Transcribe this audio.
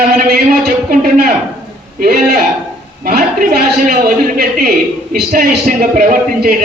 మనం ఏమో చెప్పుకుంటున్నాం, ఇలా మాతృభాషలో వదిలిపెట్టి ఇష్టాయిష్టంగా ప్రవర్తించే.